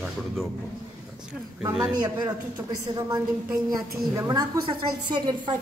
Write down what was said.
Dopo. Quindi. Mamma mia, però tutte queste domande impegnative, ma una cosa tra il serio e il